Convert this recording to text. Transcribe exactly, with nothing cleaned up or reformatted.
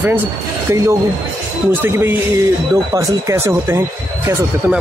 Friends, कई लोग पूछते कि भाई डॉग पार्सल कैसे होते हैं, कैसे होते हैं, तो मैं।